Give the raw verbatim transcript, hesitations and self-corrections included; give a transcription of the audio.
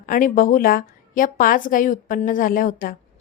आणि बहुला या पाच गायी उत्पन्न झाल्या होत्या.